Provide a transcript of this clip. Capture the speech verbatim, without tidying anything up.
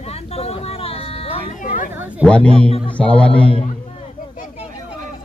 Wani Salawani.